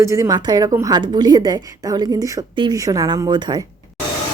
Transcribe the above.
যদি মাথায় এরকম হাত বুলিয়ে দেয় তাহলে কিন্তু সত্যিই ভীষণ আরাম বোধ হয়।